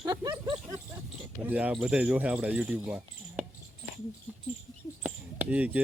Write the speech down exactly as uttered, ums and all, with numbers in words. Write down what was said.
પછી આ બધા જોશે આપણા યુટ્યુબમાં એ કે.